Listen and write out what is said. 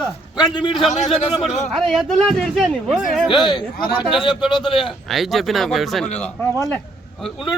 కొంచెం ఇటు సైడ్, ఇటు సైడ్ నిలబడు. అరే ఎద్దులా ఇడిసే నువ్వు. ఏయ్, మధ్యలో చెప్తాడు వద్దులే. ఐదు చెప్పినా వ్యవసాయం. వాళ్ళే. ఉండు.